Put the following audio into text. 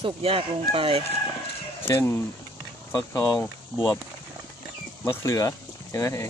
สุกยากลงไป เช่น ฟักทองบวบ มะเขือใช่ไหม?